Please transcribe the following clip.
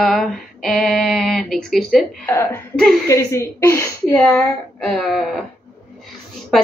And next question. Can you see? Yeah. But.